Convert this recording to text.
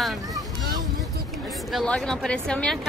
Esse vlog não apareceu minha cara.